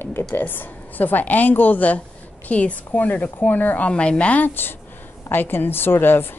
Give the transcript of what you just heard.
I can get this. So if I angle the piece corner to corner on my mat, I can sort of